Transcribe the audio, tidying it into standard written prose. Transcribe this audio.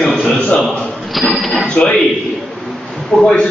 有折射嘛，所以不会是。